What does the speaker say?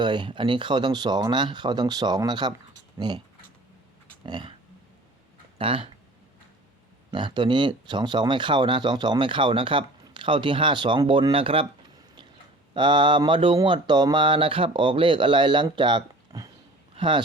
ย อันนี้เข้าทั้งสองนะ เข้าทั้งสองนะครับ นี่ นะ ตัวนี้22ไม่เข้านะ22ไม่เข้านะครับ เข้าที่52บนนะครับ มาดูงวดต่อมานะครับ ออกเลขอะไรหลังจาก